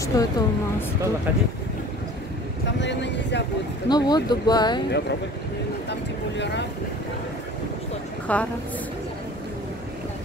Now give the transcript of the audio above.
Что это у нас тут? Заходи. Там, наверное, нельзя будет. Ну вот, Дубай. Я пробуй. Там тем более арабы. Харродс.